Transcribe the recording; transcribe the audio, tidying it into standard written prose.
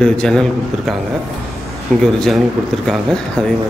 ஜன்னல் கொடுத்துருக்காங்க. இங்கே ஒரு ஜன்னல் கொடுத்துருக்காங்க. அதே மாதிரி.